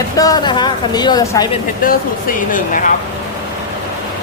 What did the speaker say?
Header นะฮะคันนี้เราจะใช้เป็น header 041 นะครับ